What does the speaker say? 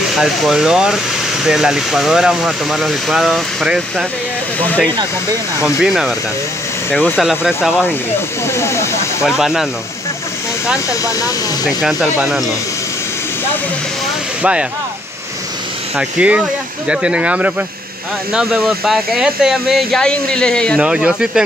Al color de la licuadora vamos a tomar los licuados. Fresa. Combina, combina. Combina, ¿verdad? Sí. ¿Te gusta la fresa vos, Ingrid? ¿O el banano? Me encanta el banano. ¿Te encanta el banano? Vaya. Aquí ya tienen hambre, pues. Ah, no, pero para que este ya Ingrid le dije. No, yo sí tengo.